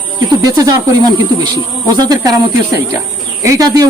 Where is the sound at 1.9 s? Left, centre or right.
Right.